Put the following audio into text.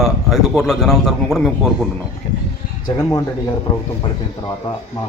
5 కోట్ల జనాల తరఫున కూడా మేము కోరుకుంటున్నాం. జగన్మోహన్ రెడ్డి గారి ప్రభుత్వం పడిపోయిన తర్వాత మన